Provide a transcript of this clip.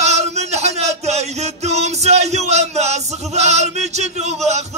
من حنا دايد الدوم زايد وما صخضار من جنوب.